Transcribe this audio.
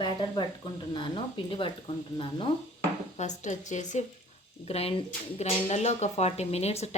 Batter పట్టుకుంటున్నాను, పిండి పట్టుకుంటున్నాను. First వచ్చేసి గ్రైండర్లో ఒక 40 మినిట్స్.